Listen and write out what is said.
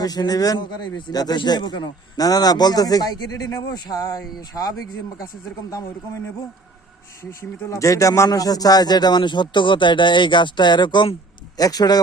বেশি নেবেন? সহকারেই বেশি না, যাতে বেশি নেবো কেন? না না না, বলতেছি পাইকারি রেটে নেবো, স্বাভাবিক যে গাছের যেরকম দাম ওইরকমই নেবো, সীমিত লাভ করে যেটা মানুষ চায়, যেটা মানে সত্য কথা, এটা এই গাছটা এরকম 100 টাকা।